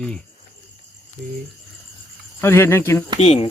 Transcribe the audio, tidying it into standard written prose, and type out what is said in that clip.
นี่ เฮาสิเฮ็ดหยังกิน ปิ้ง